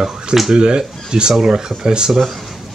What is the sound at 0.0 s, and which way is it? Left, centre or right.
Speech, centre.